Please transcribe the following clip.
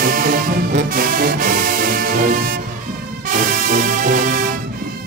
(no speech)